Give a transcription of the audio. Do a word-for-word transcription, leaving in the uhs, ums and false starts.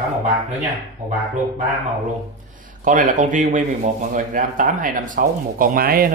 Màu bạc nữa nha, màu bạc luôn, ba màu luôn. Con này là con Realme mười một mọi người, RAM tám hai năm sáu, một con máy.